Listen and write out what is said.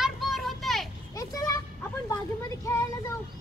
Bore होतंय. ए चला, आपण बागेमध्ये खेळायला जाऊ.